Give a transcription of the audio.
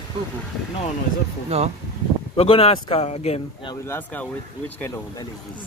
Fufu. No, it's not fufu. No. We're going to ask her again. Yeah, we'll ask her which kind of ugali is this.